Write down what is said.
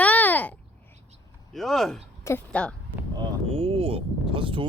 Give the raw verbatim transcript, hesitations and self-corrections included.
열. 됐어. 아, 오, 자세 좋은.